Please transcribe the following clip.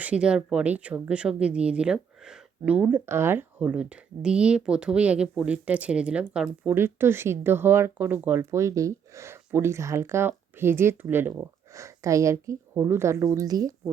বসিয়ে দেওয়ার পরেই সঙ্গে সঙ্গে দিয়ে দিলাম নুন আর হলুদ। দিয়ে প্রথমেই আগে পনিরটা ছেড়ে দিলাম, কারণ পনির তো সিদ্ধ হওয়ার কোনো গল্পই নেই। পনির হালকা ভেজে তুলে নেবো, তাই আর কি হলুদ আর নুন দিয়ে।